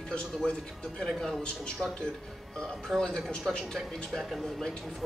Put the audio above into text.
Because of the way the Pentagon was constructed, apparently the construction techniques back in the 1940s.